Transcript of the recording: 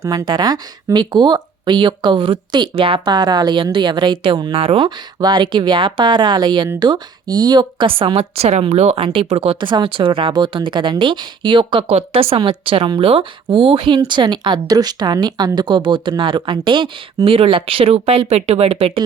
చెప్పమంటారా? మీకు ఈ యొక్క వృత్తి వ్యాపారాల యందు ఎవరైతే ఉన్నారో వారికి వ్యాపారాల యందు ఈ యొక్క సంవత్సరంలో, అంటే ఇప్పుడు కొత్త సంవత్సరం రాబోతుంది కదండి, ఈ యొక్క కొత్త సంవత్సరంలో ఊహించని అదృష్టాన్ని అందుకోబోతున్నారు. అంటే మీరు 1,00,000 రూపాయలు పెట్టుబడి పెట్టి